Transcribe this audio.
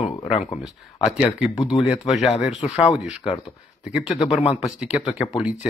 Rankomis. A tie kaip buduliai atvažiavę ir sušaudė iš karto. Tai kaip čia dabar man pasitikėt tokia policija?